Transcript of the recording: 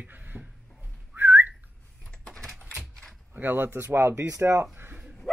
I gotta let this wild beast out.